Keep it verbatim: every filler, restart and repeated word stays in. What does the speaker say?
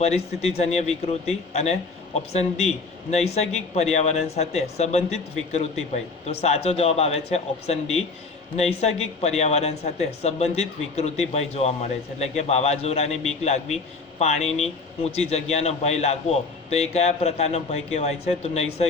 પરિસ્થિતિજન્ય વિકૃતિ અને option D નૈસર્ગિક પર્યાવરણ સાથે સંબંધિત વિકૃતિ ભય. તો સાચો જવાબ આવે છે ઓપ્શન ડી, નૈસર્ગિક પર્યાવરણ સાથે સંબંધિત વિકૃતિ ભય જોવા મળે છે. એટલે કે વાવાઝોડાની બીક લાગવી, પાણીની ઊંચી જગ્યાનો ભય લાગવો, તો એ કયા પ્રકારનો ભય કહેવાય છે? તો નૈસર્ગિક.